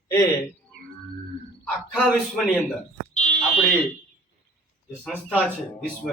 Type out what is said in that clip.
એ આખા વિશ્વની અંદર આપણી જે સંસ્થા છે વિશ્વ.